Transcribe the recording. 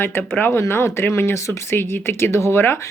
Маєте право на отримання субсидій. Такі договори.